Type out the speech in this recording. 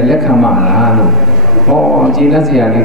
လက်ခံပါမလားလို့။ ဩ ကျေနပ်စရာလေး။